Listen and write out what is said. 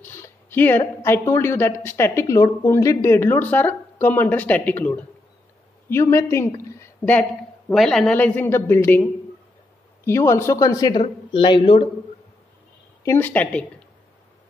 Here I told you that static load, only dead loads are come under static load. You may think that while analyzing the building, you also consider live load in static.